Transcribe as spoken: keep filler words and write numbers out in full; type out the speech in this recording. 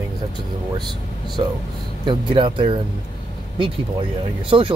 Things after the divorce. So, you know, get out there and meet people. Are you, are you social?